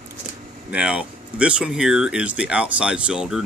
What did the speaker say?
Now, this one here is the outside cylinder.